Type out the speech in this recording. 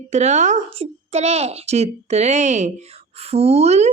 चित्र. चित्रे. चित्रे. फूल.